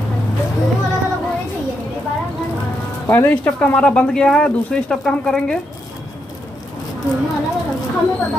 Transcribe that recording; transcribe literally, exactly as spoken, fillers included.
दोनों अलग अलग होने चाहिए। पहले स्टेप का हमारा बंद गया है, दूसरे स्टेप का हम करेंगे। दोनों अलग अलग। हमें पता।